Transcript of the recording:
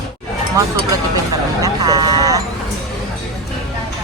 หม้อซุปเราจะเป็นแบบนี้นะคะ